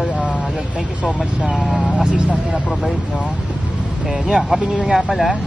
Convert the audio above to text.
Yun, thank you so much sa assistance na provide nyo. And yeah, Happy New Year nga pala.